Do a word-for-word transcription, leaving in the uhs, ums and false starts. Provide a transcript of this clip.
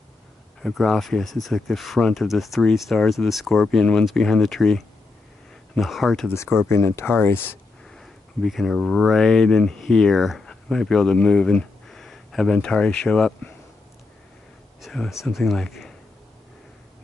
Grapheus, it's like the front of the three stars of the Scorpion, one's behind the tree. And the heart of the Scorpion, Antares, will be kind of right in here. I might be able to move and have Antares show up. So something like